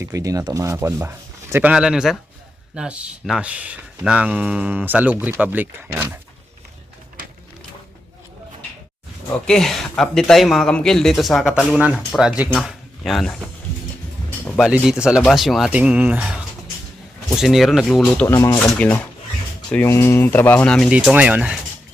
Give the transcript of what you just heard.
Pwede na to mga kuan ba. Sa pangalan niyo, sir? Nash. Nash ng Salog Republic. Yan. Okay, update tayo mga kamukil dito sa Catalunan project, no. Yan. Bali dito sa labas yung ating kusinero nagluluto ng mga kamukil, no. So yung trabaho namin dito ngayon,